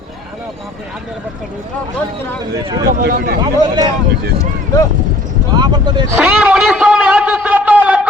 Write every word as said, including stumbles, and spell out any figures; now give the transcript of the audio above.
శ్రీ మునిస్వామి ఆశీస్సులతో.